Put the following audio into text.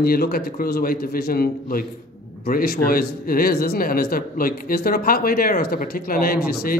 You look at the cruiserweight division, like British wise, it is, isn't it? And is there a pathway there, or is there particular names you see?